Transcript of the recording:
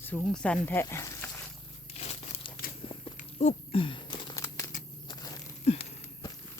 สูงสันแท้ อุ๊บ